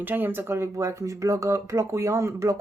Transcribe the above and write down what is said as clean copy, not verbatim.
Cokolwiek było jakimś blokującym.